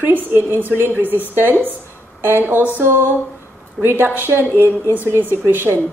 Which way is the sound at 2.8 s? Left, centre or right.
Right.